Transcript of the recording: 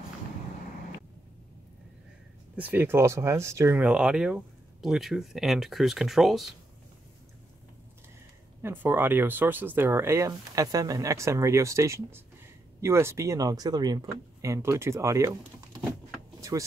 This vehicle also has steering wheel audio, Bluetooth, and cruise controls. And for audio sources, there are AM, FM, and XM radio stations, USB and auxiliary input, and Bluetooth audio. To